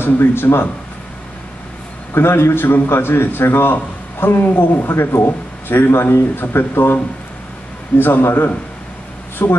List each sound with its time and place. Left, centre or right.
0.0 s speech: left
2.1 s speech: left
8.0 s speech: left